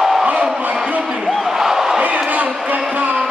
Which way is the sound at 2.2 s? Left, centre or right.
Right.